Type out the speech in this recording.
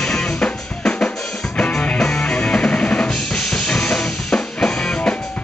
(no speech)